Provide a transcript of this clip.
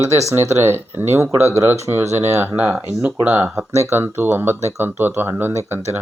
ಅಲ್ಲದೆ ಸ್ನೇಹಿತರೆ, ನೀವು ಕೂಡ ಗೃಹಲಕ್ಷ್ಮಿ ಯೋಜನೆಯ ಹಣ ಇನ್ನೂ ಕೂಡ 10ನೇ ಕಂತು, 9ನೇ ಕಂತು ಅಥವಾ 11ನೇ ಕಂತಿನ.